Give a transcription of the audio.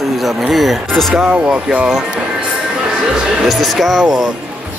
Trees up in here. It's the skywalk, y'all. It's the skywalk.